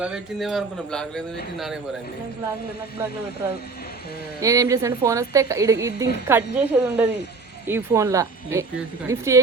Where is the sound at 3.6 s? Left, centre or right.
Left.